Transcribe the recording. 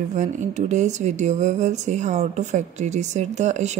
Everyone, in today's video we will see how to factory reset the